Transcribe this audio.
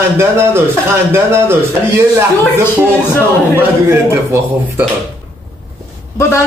خنده نداشت، خنده نداشت، یه لحظه فوقم اومد اون اتفاق افتاد. But.